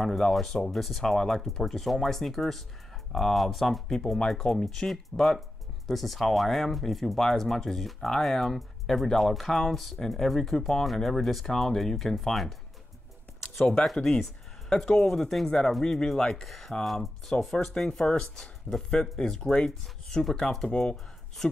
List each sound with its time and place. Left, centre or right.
0.0 s speech: centre
13.9 s speech: centre